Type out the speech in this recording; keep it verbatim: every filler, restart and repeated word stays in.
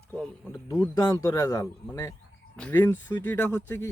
কম। মানে দুর্দান্ত রেজাল্ট। মানে গ্রিন সুইটিটা হচ্ছে কি।